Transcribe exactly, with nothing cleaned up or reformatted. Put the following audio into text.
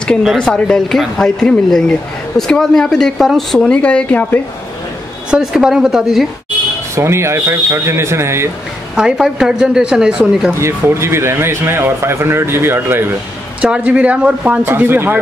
इसके अंदर ही सारे डेल के I three मिल जाएंगे। उसके बाद मैं यहाँ पे देख पा रहा हूँ सोनी का एक यहाँ पे, सर इसके बारे में बता दीजिए। Sony i five third generation है ये। आई five third generation है सोनी का। ये four G B RAM है इसमें और five hundred G B hard drive है। चार G B RAM और पाँच सौ G B hard.